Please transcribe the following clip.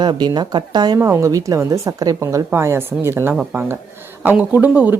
அப்படின்னா கட்டாயமாக அவங்க வீட்டில் வந்து சர்க்கரை பொங்கல், பாயாசம் இதெல்லாம் வைப்பாங்க. அவங்க குடும்ப